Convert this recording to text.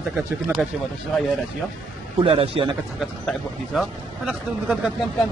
كما كتشوف هاد الشجرة هي راشيه، كلها راشيه، أنا كتقطع بوحديتها. أنا كان.